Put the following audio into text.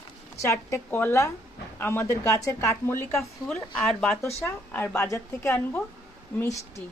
4টে কলা, আমাদের গাছের কাঠমল্লিকা ফুল আর বাতাসা, আর বাজার থেকে আনবো মিষ্টি।